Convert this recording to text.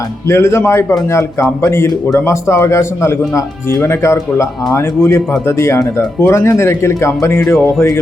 ലളിതമായി പറഞ്ഞാൽ കമ്പനിയിൽ ഉടമസ്ഥാവകാശം നൽകുന്ന ജീവനക്കാർക്കുള്ള ആനുകൂല്യ പദ്ധതിയാണിത്. കുറഞ്ഞ നിരക്കിൽ കമ്പനിയുടെ ഓഹരികൾ